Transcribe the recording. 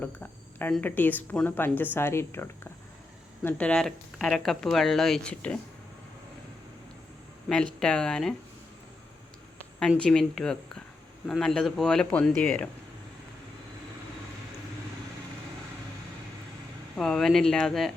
കൊടുക്കുക. 2 ടീസ്പൂണ് പഞ്ചസാര ഇട്ട് കൊടുക്കുക. എന്നിട്ടൊരു അര കപ്പ് വെള്ളം ഒഴിച്ചിട്ട് മെൽറ്റാകാൻ 5 മിനിറ്റ് വെക്കുക. എന്നാൽ നല്ലതുപോലെ പൊന്തി വരും. ഓവനില്ലാതെ.